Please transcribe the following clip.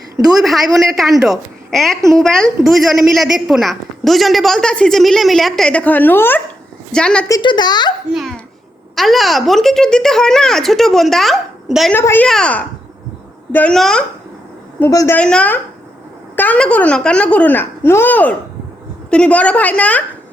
দুই ভাই বোনের কাণ্ড, এক মোবাইল দুইজনে মিলে দেখবো না। দুইজনে বলতাছি যে মিলে মিলে একটাই দেখো। নূর, জান্নাতকে একটু দাও। না। আল্লাহ, বোনকে একটু দিতে হয় না? ছোট বোন, দাও। দেয় না ভাইয়া, দেয় না মোবাইল, দেয় না। কান্না করো না, কান্না করো না। নূর, তুমি বড় ভাই না?